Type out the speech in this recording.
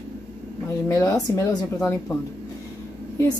Mas melhor assim, melhorzinho pra tá limpando. E esse